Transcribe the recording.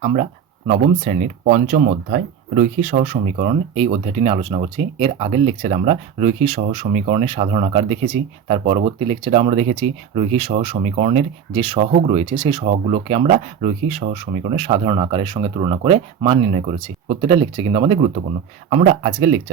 আমরা নবম শ্রেণীর পঞ্চম অধ্যায় রৈখিক সহসমীকরণ এই অধ্যায়টি নিয়ে আলোচনা করছি। এর আগের লেকচারে আমরা রৈখিক সহসমীকরণের সাধারণ আকার দেখেছি। তার পরবর্তী লেকচারে আমরা দেখেছি রৈখিক সহসমীকরণের যে সহগ রয়েছে সেই সহগগুলোকে আমরা রৈখিক সহসমীকরণের সাধারণ আকারের সঙ্গে তুলনা করে মান নির্ণয় করেছি। প্রত্যেকটা লেকচার কিন্তু আমাদের গুরুত্বপূর্ণ। আমরা আজকের লেকচার।